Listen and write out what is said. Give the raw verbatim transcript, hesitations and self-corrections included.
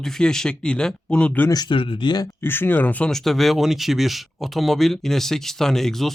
Modifiye şekliyle bunu dönüştürdü diye düşünüyorum. Sonuçta V on iki bir otomobil, yine sekiz tane egzoz.